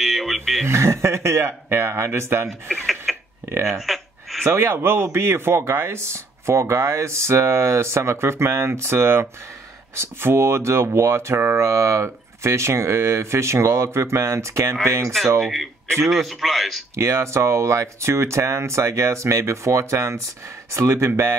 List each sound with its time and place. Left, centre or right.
0.0 s a sound: centre
0.7 s speech: right
3.1 s a sound: centre
4.5 s speech: right
15.4 s a man's voice: centre
16.9 s speech: right